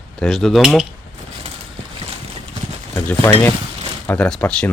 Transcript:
Też do domu. Także fajnie. A teraz patrzcie.